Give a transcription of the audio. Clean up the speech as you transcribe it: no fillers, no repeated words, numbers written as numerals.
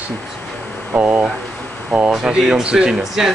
哦，它是用吃进的。现在。